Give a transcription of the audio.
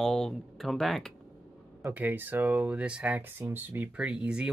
I'll come back. Okay, so this hack seems to be pretty easy.